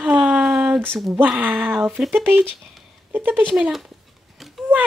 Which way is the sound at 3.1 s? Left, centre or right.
Right.